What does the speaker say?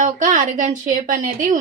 ఒక అరగంట షేప్ అనేది.